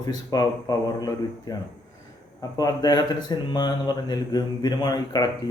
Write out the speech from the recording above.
Office പവറുള്ള ഒരു വ്യക്തിയാണ്. അപ്പോൾ അദ്ദേഹത്തിന്റെ സിനിമ എന്ന് പറഞ്ഞാൽ ഗംഭീരമായി കളക്ട്.